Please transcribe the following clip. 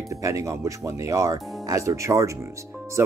depending on which one they are, as their charge moves. So